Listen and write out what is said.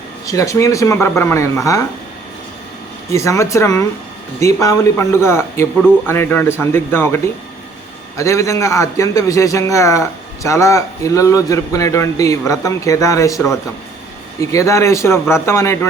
శ్రీ లక్ష్మీ నరసింహ పరబ్రహ్మణే నమః. ఈ సంవత్సరం దీపావళి పండుగ ఎప్పుడు అనేటువంటి సందిగ్ధం ఒకటి. అదేవిధంగా అత్యంత విశేషంగా చాలా ఇళ్లల్లో జరుపుకునేటువంటి వ్రతం కేదారేశ్వర వ్రతం. ఈ కేదారేశ్వర వ్రతం అనేటువంటి